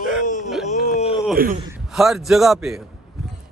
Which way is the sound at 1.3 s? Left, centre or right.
Right.